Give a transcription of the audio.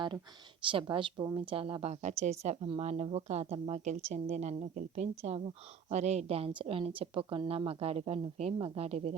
శభాష్ భూమి, చాలా బాగా చేశావమ్మా. నువ్వు కాదమ్మా గెలిచింది, నన్ను గెలిపించావు. ఒరేయ్ డాన్సర్ అని చెప్పుకున్న మగాడివా, నువ్వేం మగాడివిరా.